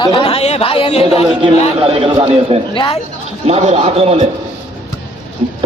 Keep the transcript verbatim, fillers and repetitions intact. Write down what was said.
সেই দলের team manager এগুলো জানিয়েছেন। মাগুরা আক্রমণে।